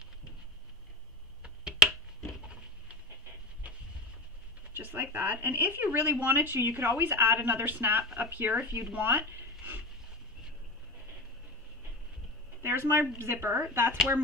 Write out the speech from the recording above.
Just like that. And if you really wanted to, you could always add another snap up here if you'd want. There's my zipper. That's where